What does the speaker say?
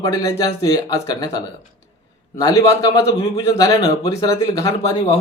पाटील यांच्या हस्ते आज करण्यात आलं. नाली बांधकामाचं भूमिपूजन झाल्यानं परिसरातील घाण पाणी वाहून.